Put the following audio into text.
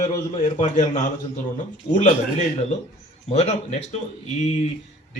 రోజుల్లో ఏర్పాటు చేయాలన్న ఆలోచనతో ఉన్నాం. ఊర్లలో, విలేజ్లలో మొదట. నెక్స్ట్ ఈ.